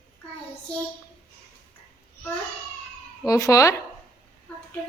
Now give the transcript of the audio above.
O for?